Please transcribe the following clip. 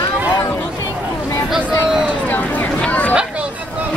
Looking for Maverick Steak, which is down here.